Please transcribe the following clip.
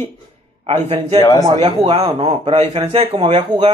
A diferencia de cómo había jugado, no, pero a diferencia de cómo había jugado.